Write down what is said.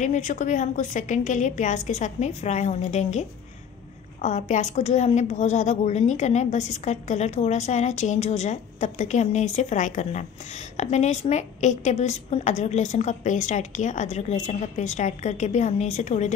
हरी मिर्चों को भी हम कुछ सेकंड के लिए प्याज के साथ में फ्राई होने देंगे। और प्याज को जो है हमने बहुत ज़्यादा गोल्डन नहीं करना है, बस इसका कलर थोड़ा सा है ना चेंज हो जाए तब तक कि हमने इसे फ्राई करना है। अब मैंने इसमें 1 टेबलस्पून अदरक लहसुन का पेस्ट ऐड किया। अदरक लहसुन का पेस्ट ऐड करके भी हमने इसे थोड़ी देर।